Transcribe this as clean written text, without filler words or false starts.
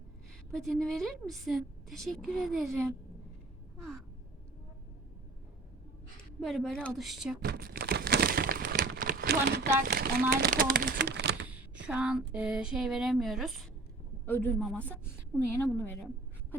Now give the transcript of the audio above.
Patini verir misin? Teşekkür ederim. Ah. Böyle böyle alışacak. Boncuk da 10 aylık olduğu için şu an şey veremiyoruz. Ödül maması. Bunun yerine bunu veriyorum.